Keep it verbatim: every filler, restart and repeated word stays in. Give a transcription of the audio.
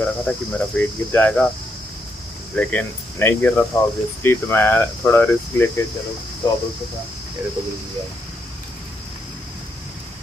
रखा था कि मेरा वेट गिर जाएगा, लेकिन नहीं गिर रहा था ऑब्वियसली। तो मैं थोड़ा रिस्क लेके चलो सौ दो सौ था, मेरे को बिल्कुल।